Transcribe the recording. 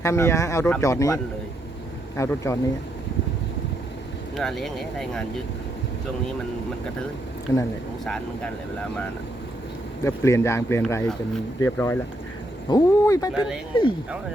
ถ้ามีเอารถจอดนี้ ทำทุกวันเลย เอารถจอดนี้ งานเลี้ยงเนี่ยได้งานเยอะ ช่วงนี้มันกระเทิน ก็นั่นแหละ สงสารเหมือนกันแหละเวลามาน่ะ เดี๋ยวเปลี่ยนยางเปลี่ยนอะไรจนเรียบร้อยแล้วโอ้ยไปเป็น งานเลี้ยงเอา